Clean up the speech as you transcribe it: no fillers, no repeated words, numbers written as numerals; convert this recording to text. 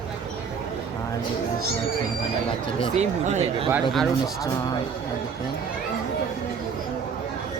আর দেখতে পাচ্ছেন এখানে বাচ্চাদের সেম হুডি পাইবে, বাট উদ্বোধন আরো অনুষ্ঠান এদিকে।